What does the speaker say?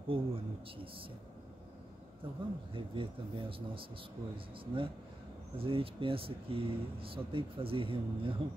Boa notícia. Então vamos rever também as nossas coisas, né? Às vezes a gente pensa que só tem que fazer reunião.